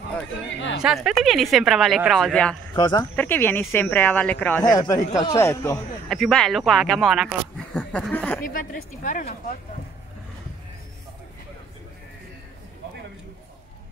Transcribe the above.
Ciao, perché vieni sempre a Vallecrosia? Cosa? Perché vieni sempre a Vallecrosia? Per il calcetto. È più bello qua che a Monaco. Mi potresti fare una foto?